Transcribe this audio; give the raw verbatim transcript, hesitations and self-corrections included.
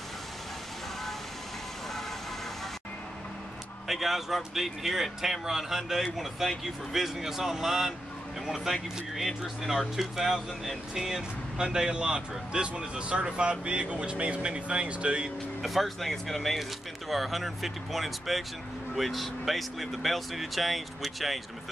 Hey guys, Robert Deaton here at Tameron Hyundai. I want to thank you for visiting us online and want to thank you for your interest in our two thousand ten Hyundai Elantra. This one is a certified vehicle, which means many things to you. The first thing it's gonna mean is it's been through our hundred fifty point inspection, which basically if the belts needed changed, we changed them. If the